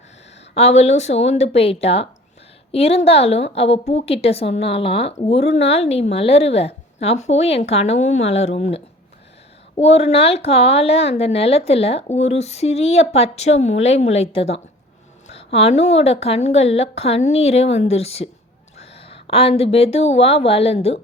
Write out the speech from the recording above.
அவளும் சோர்ந்து போயிட்டா. இருந்தாலும் அவள் பூக்கிட்ட சொன்னாலாம், ஒரு நாள் நீ மலருவ, அப்போது என் கனவும் மலரும்னு. ஒரு நாள் காலை அந்த நிலத்துல ஒரு சிறிய பச்சை முளை முளைத்ததாம். அணுவோட கண்களில் கண்ணீரே வந்துருச்சு. அந்த மெதுவாக வளர்ந்து.